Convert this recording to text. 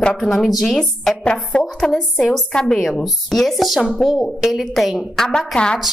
Próprio nome diz, é para fortalecer os cabelos. E esse shampoo, ele tem abacate,